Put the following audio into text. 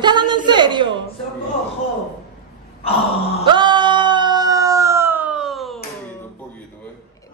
¿Estás hablando en serio? Socorro. ¡Oh! Un poquito, un poquito.